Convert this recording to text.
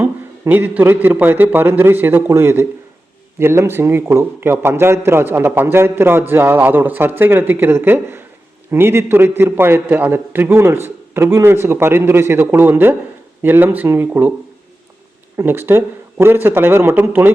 நீதித்துறை தீர்ப்பாயத்தை பரிந்துரை செய்த குழு எது? எல்எம் சிங்வி குழு. ஓகே, பஞ்சாயத்து ராஜ், அந்த பஞ்சாயத்து ராஜ் அதோட சர்ச்சைகளை தீர்க்கிறதுக்கு நீதித்துறை தீர்ப்பாயத்தை அந்த ட்ரிபியூனல்ஸுக்கு பரிந்துரை செய்த குழு வந்து எல்எம் சிங்வி குழு. நெக்ஸ்ட்டு, குடியரசுத் தலைவர் மற்றும் துணை